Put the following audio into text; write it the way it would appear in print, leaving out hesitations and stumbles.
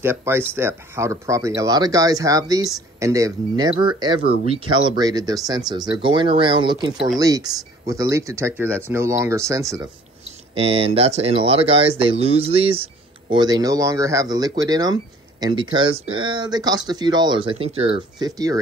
Step by step, how to properly. A lot of guys have these and they have never ever recalibrated their sensors. They're going around looking for leaks with a leak detector that's no longer sensitive. And a lot of guys, they lose these or they no longer have the liquid in them. And because they cost a few dollars, I think they're 50 or